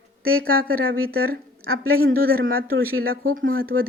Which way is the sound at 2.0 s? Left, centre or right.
Right.